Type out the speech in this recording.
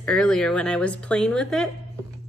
Earlier when I was playing with it.